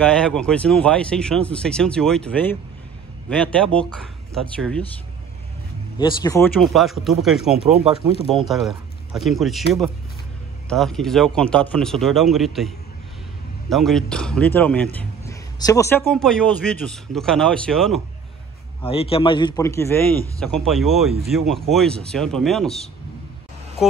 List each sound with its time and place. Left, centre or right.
0.0 s speech: centre
5.9 s speech: centre
18.9 s a man's voice: centre